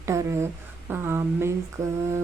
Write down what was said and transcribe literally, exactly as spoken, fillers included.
Butter, milk.